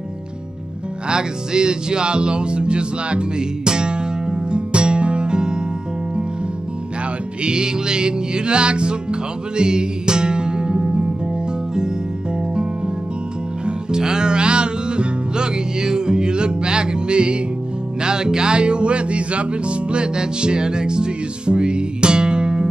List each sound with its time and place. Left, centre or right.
1.0 s music: right
7.4 s music: right
13.9 s music: right